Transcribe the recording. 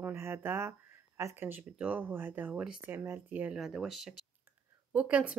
هذا عاد كنجبدوه، وهذا هو الاستعمال ديالو، هذا هو الشكل. وكنتمنى.